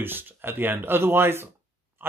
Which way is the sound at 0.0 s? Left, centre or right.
Right.